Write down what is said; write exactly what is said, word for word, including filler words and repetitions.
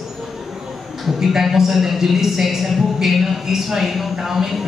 O que está concedendo de licença é porque não, isso aí não está aumentando.